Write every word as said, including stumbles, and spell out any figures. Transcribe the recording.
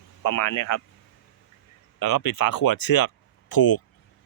ประมาณเนี้ยครับ แล้วก็ปิดฝาขวดเชือกผูก